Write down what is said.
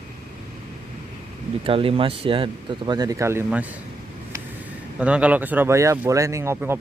Di Kalimas ya, tepatnya di Kalimas. Teman-teman kalau ke Surabaya boleh nih ngopi-ngopi.